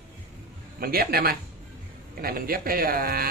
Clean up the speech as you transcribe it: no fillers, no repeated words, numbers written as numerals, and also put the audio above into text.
Mình ghép nè em ơi. Cái này mình ghép cái.